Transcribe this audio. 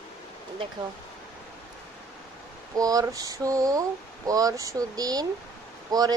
দেখো, পরশু, পরশু দিন, পরের।